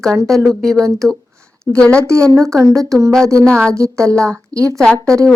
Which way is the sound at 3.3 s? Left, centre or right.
Centre.